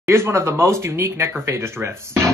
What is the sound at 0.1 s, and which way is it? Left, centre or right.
Speech, right.